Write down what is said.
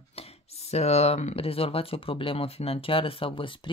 Să rezolvați o problemă financiară sau vă